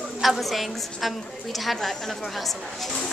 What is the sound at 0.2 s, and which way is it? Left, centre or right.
Speech, centre.